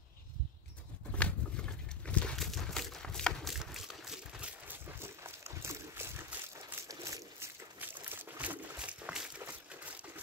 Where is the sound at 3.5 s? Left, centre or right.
Centre.